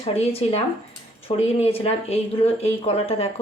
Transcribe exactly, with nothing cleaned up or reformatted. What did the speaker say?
ছাড়িয়েছিলাম, ছড়িয়ে নিয়েছিলাম, এইগুলো, এই কলাটা দেখো।